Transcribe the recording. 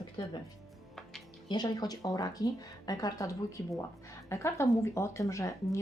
Perspektywy. Jeżeli chodzi o raki, karta dwójki buław. Karta mówi o tym, że nie